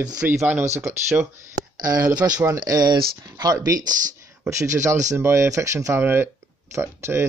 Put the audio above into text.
Three vinyls I've got to show. The first one is Heartbeats, which features Alison Boy, Fiction Factory.